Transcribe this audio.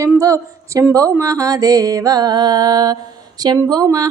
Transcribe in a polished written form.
Shambho Shambho Mahadeva Shambho.